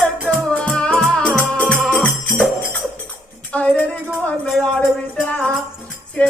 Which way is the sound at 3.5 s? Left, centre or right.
Left.